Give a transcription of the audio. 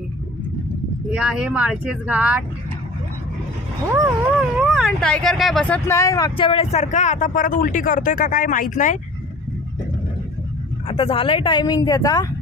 हे आहे माळशेज घाट. हो. आणि टायगर काय बसत नाही मागच्या वेळेस सारखं. आता परत उलटी करतोय का काय माहित नाही. आता झालंय टायमिंग त्याचा.